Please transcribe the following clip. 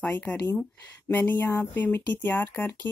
सफाई कर रही हूँ। मैंने यहाँ पे मिट्टी तैयार करके।